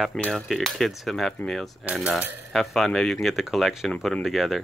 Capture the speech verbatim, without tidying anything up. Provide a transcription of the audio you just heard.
Happy Meal, get your kids some Happy Meals, and uh, have fun. Maybe you can get the collection and put them together.